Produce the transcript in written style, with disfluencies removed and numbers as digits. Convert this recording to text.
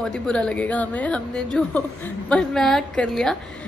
बहुत ही बुरा लगेगा हमें, हमने जो मन में आया कर लिया।